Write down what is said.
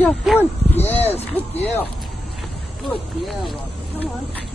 Come on. Yes, good girl. Good girl, Rocky. Come on.